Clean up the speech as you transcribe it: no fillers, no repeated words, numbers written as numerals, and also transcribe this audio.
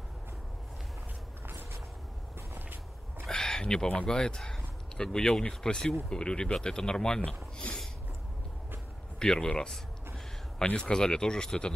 Не помогает. Как бы я у них спросил, говорю: ребята, это нормально? Первый раз. Они сказали тоже, что это